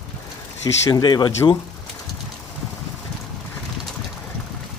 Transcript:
Si scendeva giù.